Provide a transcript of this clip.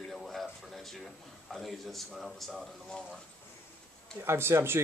That we'll have for next year. I think it's just going to help us out in the long run. Obviously, I'm sure.